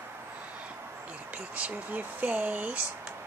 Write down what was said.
Get a picture of your face.